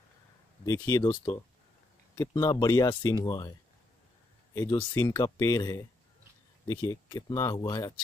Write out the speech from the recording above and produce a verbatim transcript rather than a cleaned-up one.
देखिए दोस्तों, कितना बढ़िया सिम हुआ है। ये जो सिम का पेड़ है, देखिए कितना हुआ है अच्छा।